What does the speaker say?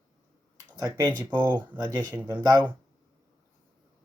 Tak 5,5 na 10 bym dał.